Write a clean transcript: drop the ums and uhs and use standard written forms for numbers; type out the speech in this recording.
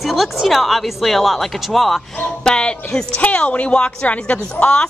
He looks, you know, obviously a lot like a Chihuahua, but his tail, when he walks around, he's got this awesome